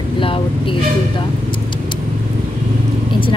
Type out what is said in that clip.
ಎಲ್ಲ ಒಟ್ಟಿಗೆ ಕುಲ್ದ. ಇಂಚಿನ.